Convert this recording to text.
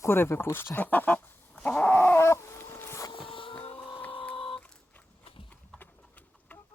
Kurę wypuszczę.